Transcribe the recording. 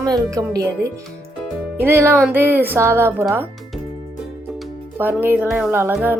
இருக்க முடியாது. இதெல்லாம் வந்து சாதா புறா. பாருங்கள், இதெல்லாம் எவ்வளோ அழகாக.